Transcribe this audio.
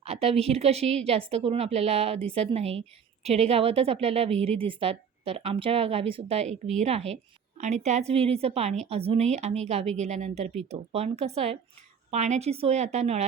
आता विहीर कशी जास्त करून आपल्याला दिसत नाही, खेडेगावातच आपल्याला विहिरी दिसतात. तर आमच्या गावीसुद्धा एक विहीर आहे आणि त्याच विहिरीचं पाणी अजूनही आम्ही गावी गेल्यानंतर पितो. पण कसं आहे, पाण्याची सोय आता नळा.